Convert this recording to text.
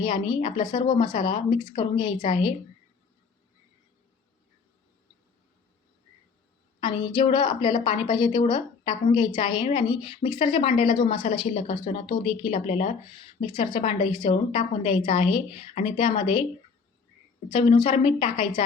आणि आपला सर्व मसाला मिक्स करून घ्यायचा आहे. आणि जेवढं आपल्याला पाणी पाहिजे तेवढं टाकून घ्यायचं आहे. आणि मिक्सरच्या भांड्याला जो मसाला शिल्लक असतो ना तो देखील आपल्याला मिक्सरच्या भांडं हिसळून टाकून द्यायचा आहे. आणि त्यामध्ये चवीनुसार मीठ टाकायचं.